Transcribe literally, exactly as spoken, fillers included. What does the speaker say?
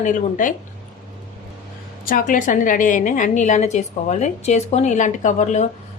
నిలువ ఉంటాయి. చాక్లెట్స్ అన్నీ రెడీ అయినాయి. అన్నీ ఇలానే చేసుకోవాలి. చేసుకొని ఇలాంటి కవర్లో.